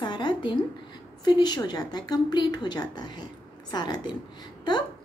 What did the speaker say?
सारा दिन फिनिश हो जाता है, कंप्लीट हो जाता है सारा दिन, तब।